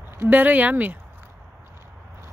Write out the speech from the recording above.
Very yummy.